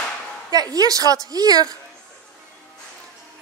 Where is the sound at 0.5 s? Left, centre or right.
Right.